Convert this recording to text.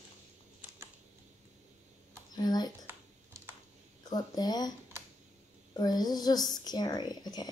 Can I like go up there? Bro, this is just scary. Okay.